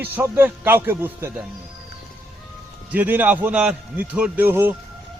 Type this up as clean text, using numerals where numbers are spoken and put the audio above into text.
শব্দে কাউকে বুঝতে দেননি। যেদিন আপনার নিথর দেহ